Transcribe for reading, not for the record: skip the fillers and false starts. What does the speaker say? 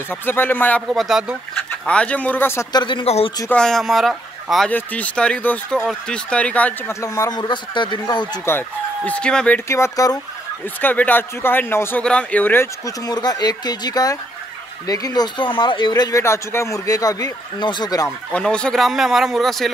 सबसे पहले मैं आपको बता दूं, आज ये मुर्गा 70 दिन का हो चुका है हमारा। आज है 30 तारीख दोस्तों, और 30 तारीख आज मतलब हमारा मुर्गा 70 दिन का हो चुका है। इसकी मैं वेट की बात करूं, इसका वेट आ चुका है 900 ग्राम एवरेज। कुछ मुर्गा 1 केजी का है, लेकिन दोस्तों हमारा एवरेज वेट आ चुका है मुर्गे का भी 900 ग्राम, और 900 ग्राम में हमारा मुर्गा सेल।